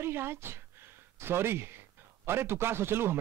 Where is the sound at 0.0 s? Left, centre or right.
Right.